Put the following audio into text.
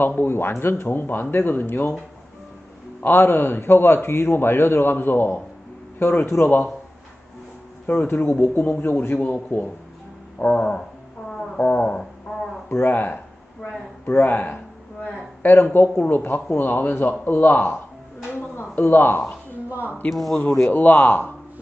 방법이 완전 정반대거든요. R은 혀가 뒤로 말려 들어가면서 혀를 들어봐. 혀를 들고 목구멍 쪽으로 집어넣고 R, R, bread, bread. L은 거꾸로 밖으로 나오면서 라, 라. 이 부분 소리 라.